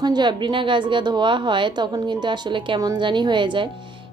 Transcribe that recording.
যখন জবরিনা গাছগা ধোয়া হয় তখন কিন্তু আসলে কেমন জানি হয়ে যায়।